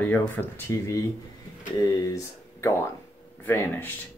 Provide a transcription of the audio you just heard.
Audio for the TV is gone, vanished.